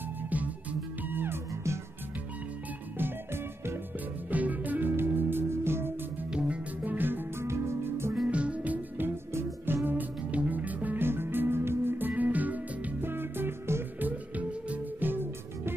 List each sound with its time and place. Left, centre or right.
1.0 s music: right
4.3 s music: right
6.3 s music: centre; by 8.1 s right
8.3 s music: right
8.9 s music: right
9.8 s music: right
11.1 s music: right
12.1 s music: right
13.9 s music: right